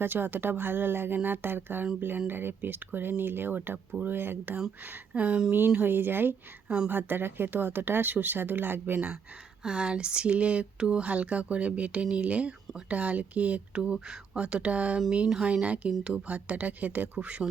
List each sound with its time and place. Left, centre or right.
0.0 s speech: right
9.6 s speech: centre